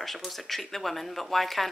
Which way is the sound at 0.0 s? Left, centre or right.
Centre.